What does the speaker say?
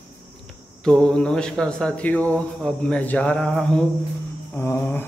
तो नमस्कार साथियों, अब मैं जा रहा हूँ।